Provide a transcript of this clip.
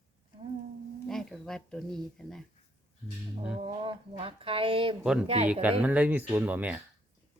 ได้ตัววัดตัวนี้ซะนะ โอ้หัวไข่ คนตีกันมันเลยมีศูนย์บ่แม่